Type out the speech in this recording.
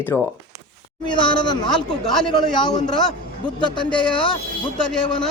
ಸಂವಿಧಾನದ ನಾಲ್ಕು ಗಾಲಿಗಳು ಯಾವಂದ್ರ ಬುದ್ಧ ತಂದೆಯ, ಬುದ್ಧ ದೇವನ.